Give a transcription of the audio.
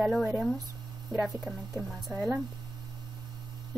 Ya lo veremos gráficamente más adelante.